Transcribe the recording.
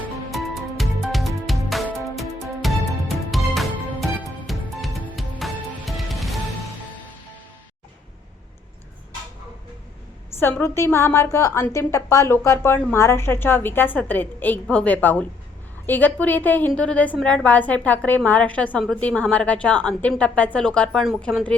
समृद्धी महामार्ग अंतिम टप्पा लोकार्पण, महाराष्ट्राच्या विकासयात्रेत एक भव्य पाऊल. इगतपुरी येथे हिंदू हृदय सम्राट बाळासाहेब ठाकरे महाराष्ट्र समृद्धी महामार्गाच्या अंतिम टप्प्याचं लोकार्पण मुख्यमंत्री.